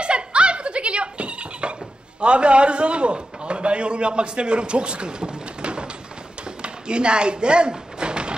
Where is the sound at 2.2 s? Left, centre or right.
Right.